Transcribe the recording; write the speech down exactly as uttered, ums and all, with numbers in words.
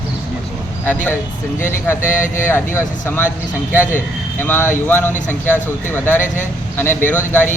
આદિ સંજેલી ખાતે જે આદિવાસી સમાજની સંખ્યા છે, એમાં યુવાનોની સંખ્યા સૌથી વધારે છે અને બેરોજગારી.